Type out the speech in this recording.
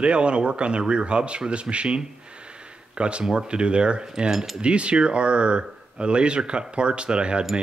Today I want to work on the rear hubs for this machine. Got some work to do there. And these here are laser cut parts that I had made.